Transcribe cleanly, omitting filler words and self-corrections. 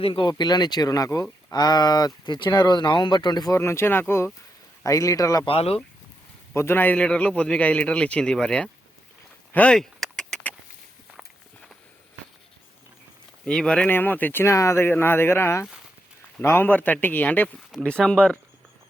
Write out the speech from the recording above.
ఇంకో పిల్లని ఇచ్చారు నాకు. ఆ తెచ్చిన రోజు నవంబర్ 24 నుంచే నాకు 5 లీటర్ల పాలు, పొద్దున 5 లీటర్లు, పొద్దుమికి 5 లీటర్లు ఇచ్చింది ఈ బర్రె. హే, ఈ బర్రెనేమో తెచ్చిన నా దగ్గర నవంబర్ 30కి, అంటే డిసెంబర్.